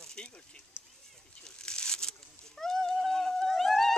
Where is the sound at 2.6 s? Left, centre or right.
Centre.